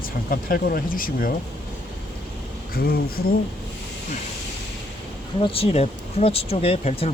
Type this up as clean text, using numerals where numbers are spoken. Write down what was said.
잠깐 탈거를 해주시고요. 그 후로 클러치 쪽에 벨트를.